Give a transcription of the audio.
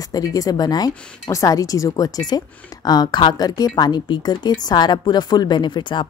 इस तरीके से बनाएं और सारी चीज़ों को अच्छे से खा करके, पानी पी करके सारा पूरा फुल बेनिफिट्स आप।